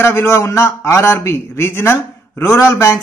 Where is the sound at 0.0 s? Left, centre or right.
Left.